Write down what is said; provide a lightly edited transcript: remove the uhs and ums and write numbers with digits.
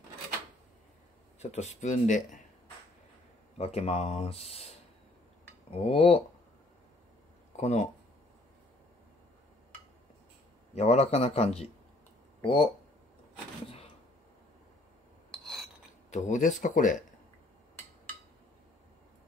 ちょっとスプーンで分けます。おお、この柔らかな感じ。お、どうですかこれ。